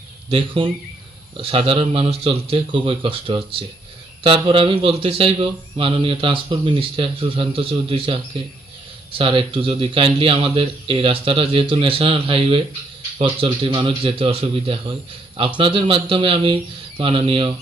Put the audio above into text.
দেখুন, সাধারণ মানুষ চলতে খুবই কষ্ট হচ্ছে। তারপর আমি বলতে চাইব মাননীয় ট্রান্সপোর্ট মিনিস্টার সুশান্ত চৌধুরী স্যারকে, স্যার একটু যদি কাইন্ডলি আমাদের এই রাস্তাটা, যেহেতু ন্যাশনাল হাইওয়ে, পথ চলতি মানুষ যেতে অসুবিধা হয়, আপনাদের মাধ্যমে আমি মাননীয়।